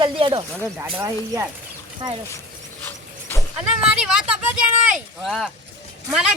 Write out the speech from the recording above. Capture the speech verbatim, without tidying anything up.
જલ્દી હેડો. મને ઢાઢવા યાર. હા, હેડો. અને મારી વાત આપણે જણાય. હા. મારા.